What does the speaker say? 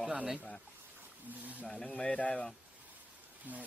អានេះ បាទហ្នឹងមេដែរបង។